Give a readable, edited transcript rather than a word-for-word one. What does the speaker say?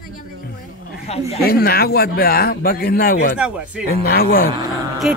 Es náhuatl, ¿verdad? Va que es náhuatl. Es náhuatl, sí. Es náhuatl. Qué